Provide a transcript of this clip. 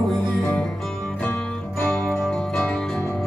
With you.